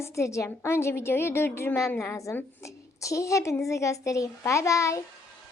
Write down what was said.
Göstereceğim. Önce videoyu durdurmam lazım ki hepinize göstereyim. Bay bay.